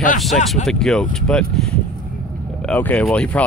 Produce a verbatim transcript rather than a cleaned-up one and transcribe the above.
Have sex with a goat, but okay, well, he probably.